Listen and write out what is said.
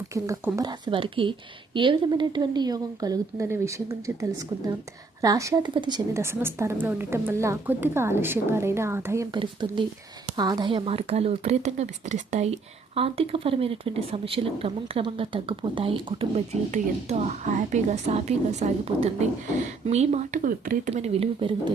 ముఖ్యంగా కుంభరాశి వారికి ఏ విధమైనటువంటి యోగం కలుగుతుందనే విషయం గురించి తెలుసుకుందాం. రాశ్యాధిపతి శని దశమ స్థానంలో ఉండటం వల్ల కొద్దిగా ఆలస్యంగానైనా ఆదాయం పెరుగుతుంది. ఆదాయ మార్గాలు విపరీతంగా విస్తరిస్తాయి. ఆర్థికపరమైనటువంటి సమస్యలు క్రమం క్రమంగా తగ్గిపోతాయి. కుటుంబ జీవితం ఎంతో హ్యాపీగా సాఫీగా సాగిపోతుంది. మీ మాటకు విపరీతమైన విలువ పెరుగుతుంది.